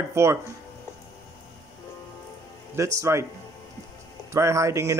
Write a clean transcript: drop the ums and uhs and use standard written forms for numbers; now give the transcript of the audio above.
For. That's right. Try hiding in.